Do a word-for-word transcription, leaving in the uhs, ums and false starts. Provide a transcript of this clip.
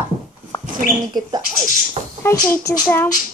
So let me get the ice. I hate Giselle.